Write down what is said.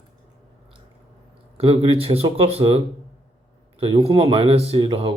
그다음 그리 최소값은 자, 0, 마이너스 1하고.